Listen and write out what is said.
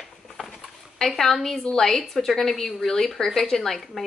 I found these lights, which are gonna be really perfect in like my